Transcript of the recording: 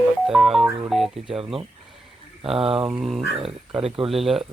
10:15 എത്തിച്ചേർന്നു. കടയ്ക്കുള്ളിൽ.